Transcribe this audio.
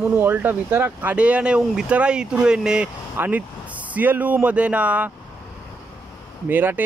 වලට විතරක් කඩේ යන උන් විතරයි ඉතුරු වෙන්නේ. අනිත් සියලුම දෙනා මේ රටේ.